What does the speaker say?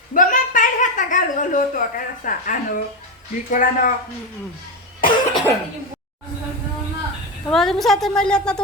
Ba man pareha Tagalog ang luto kaya sa ano, Bicolano. Tawagin mo sa Ate Marley at.